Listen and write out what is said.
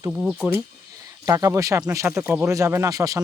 উপভোগ করি। টাকা পয়সা আপনার সাথে কবরে যাবে না, শ্মশান।